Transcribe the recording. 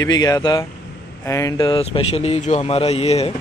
भी गया था। एंड स्पेशली जो हमारा ये है।